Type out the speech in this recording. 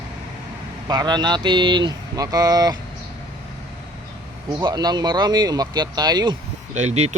Para natin makakuha ng marami, umakyat tayo. Dahil dito.